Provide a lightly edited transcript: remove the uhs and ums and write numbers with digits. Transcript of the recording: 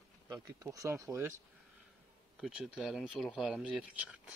yoki 90% ko'chatlarimiz, urug'larimiz yetib chiqibdi.